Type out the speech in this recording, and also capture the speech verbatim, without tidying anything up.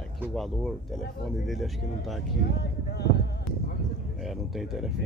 Aqui o valor, o telefone dele acho que não tá aqui. É, não tem telefone.